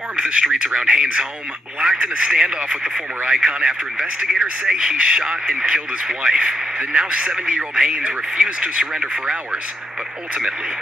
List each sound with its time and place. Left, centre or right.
0.1 s speech: right